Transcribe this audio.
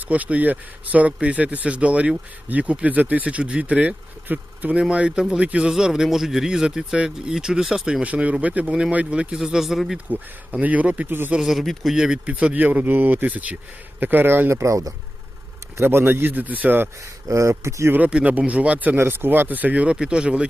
Коштує 40-50 тисяч доларів, її куплять за тисячу, дві-три. Тут вони мають там великий зазор, вони можуть різати це і чудеса з тою машиною робити, бо вони мають великий зазор заробітку. А на Європі тут зазор заробітку є від 500 євро до 1000. Така реальна правда. Треба наїздитися по тій Європі, набомжуватися, нарискуватися. В Європі теж великий.